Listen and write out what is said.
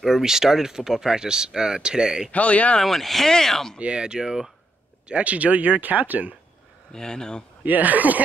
Or we started football practice today. Hell yeah, and I went ham! Yeah, Joe. Actually, Joe, you're a captain. Yeah, I know. Yeah.